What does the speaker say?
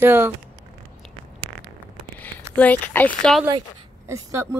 So, like, I saw like a stop.